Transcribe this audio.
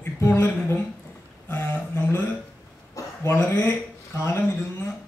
ഇപ്പോൾ ഉള്ള രൂപം നമ്മൾ വളരെ കാലം ഇരുന്ന്.